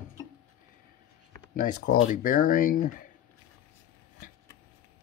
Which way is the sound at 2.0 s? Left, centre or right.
Left.